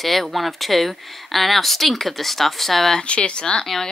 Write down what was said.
Here, one of two, and I now stink of the stuff, so cheers to that.